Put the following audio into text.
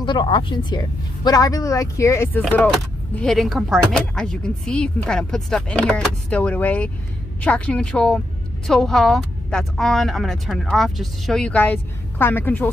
Little options here. What I really like here is this little hidden compartment. As you can see, you can kind of put stuff in here and stow it away. Traction control, tow haul, that's on. I'm going to turn it off just to show you guys. Climate control.